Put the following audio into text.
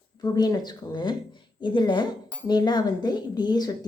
புவின்னு வச்சுக்கோங்க. இதில் நிலா வந்து இப்படியே சுற்றி.